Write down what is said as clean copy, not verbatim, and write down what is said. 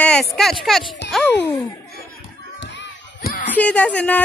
Yes, catch, catch. Oh! She doesn't know.